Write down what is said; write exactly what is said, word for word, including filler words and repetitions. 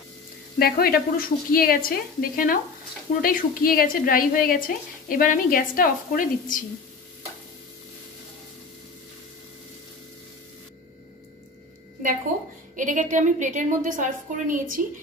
দেখো এটা পুরো শুকিয়ে গেছে, দেখে নাও পুরোটাই শুকিয়ে গেছে, ড্রাই হয়ে গেছে। এবার আমি গ্যাসটা অফ করে দিচ্ছি। দেখো এটাকে একটা আমি প্লেটের মধ্যে সার্ভ করে নিয়েছি।